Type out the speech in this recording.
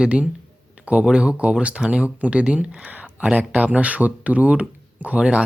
দিন, কবরে হোক কবরস্থানে হোক পুঁতে দিন। আর একটা আপনার শত্রুর ঘরের।